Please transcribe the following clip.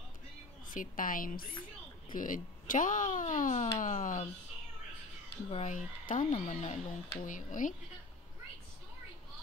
Si times. Good job! Brighta naman na lungkoy, oy.